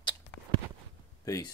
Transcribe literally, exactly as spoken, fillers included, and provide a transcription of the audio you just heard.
Peace.